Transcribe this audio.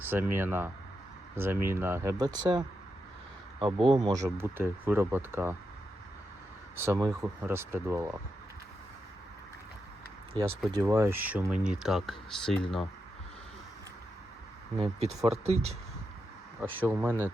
Заміна ГБЦ, або може бути выработка в самих распредвалах. Я сподіваюся, що мені так сильно не підфартить, а що в мене.